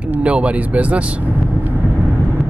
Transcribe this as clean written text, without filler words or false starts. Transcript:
Nobody's business.